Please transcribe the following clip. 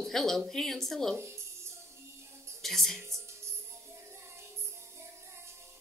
Hello, hands, hello. Just hands.